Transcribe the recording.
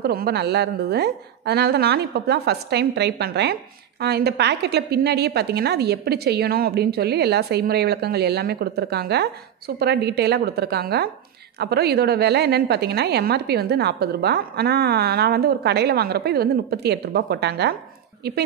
ரொம்ப நல்லா இருந்தது. அதனால தான் நானும் இப்போ தான் first time try பண்ணுறேன். இந்த பேக்கெட்டில் பின்னாடியே பார்த்தீங்கன்னா அது எப்படி செய்யணும் அப்படின்னு சொல்லி எல்லா செய்முறை விளக்கங்கள் எல்லாமே கொடுத்துருக்காங்க. சூப்பராக டீட்டெயிலாக கொடுத்துருக்காங்க. அப்புறம் இதோட விலை என்னென்னு பார்த்தீங்கன்னா எம்ஆர்பி வந்து 40 ரூபா. ஆனால் நான் வந்து ஒரு கடையில் வாங்குறப்ப இது வந்து 38 ரூபா போட்டாங்க. இப்போ.